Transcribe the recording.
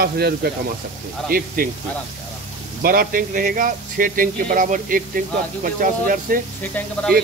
50,000 रुपया कमा सकते हैं एक टैंक में। बड़ा टैंक रहेगा, 6 टैंक के बराबर एक टैंक, तो आप 50,000 से 6 टैंक के बराबर।